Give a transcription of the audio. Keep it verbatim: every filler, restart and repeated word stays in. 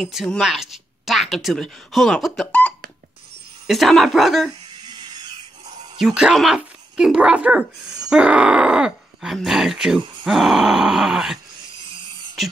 Too much. Talking too much. Hold on, what the? Is that my brother? You killed my fucking brother! Ah, I'm mad at you. Ah.